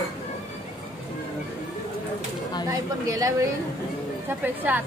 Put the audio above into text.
नाही, पण गेल्या वेळीच्या पेक्षा.